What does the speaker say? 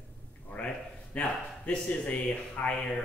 All right. Now, this is a higher